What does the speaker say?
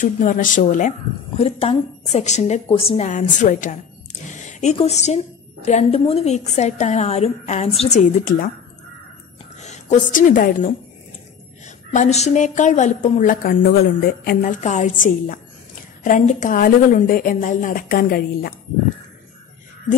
എന്ന് പറഞ്ഞ ഷോയിലെ ഒരു തങ് സെക്ഷന്റെ ക്വസ്റ്റ്യൻ ആൻസറുമായിട്ടാണ്. ഈ ക്വസ്റ്റ്യൻ 2-3 വീക്സ് ആയിട്ട് അങ്ങനെ ആരും ആൻസർ ചെയ്തിട്ടില്ല. ക്വസ്റ്റ്യൻ ഇതായിരുന്നു: മനുഷ്യനേക്കാൾ വലുപ്പമുള്ള കണ്ണുകളുണ്ട്, എന്നാൽ കാഴ്ചയില്ല. രണ്ട് കാലുകളുണ്ട്, എന്നാൽ നടക്കാൻ കഴിയില്ല.